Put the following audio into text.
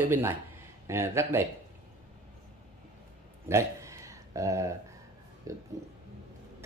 Bên này rất đẹp. Đấy.